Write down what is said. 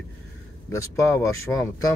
da spavaš vamo tamo.